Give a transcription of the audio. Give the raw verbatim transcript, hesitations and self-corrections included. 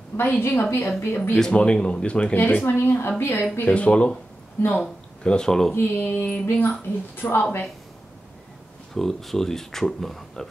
But he drink a bit, a bit, a bit. This morning, no. This morning can drink. yeah, This morning a bit, a bit. Can swallow? No. Cannot swallow. He bring out, he throw out back. So, so his throat, no.